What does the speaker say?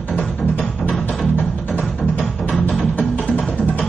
(no speech)